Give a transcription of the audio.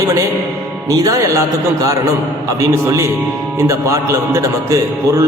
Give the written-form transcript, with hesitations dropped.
இறைவனே நீதான் எல்லாத்துக்கும் காரணம் அப்படின்னு சொல்லி இந்த பாட்டில் வந்து நமக்கு பொருள்.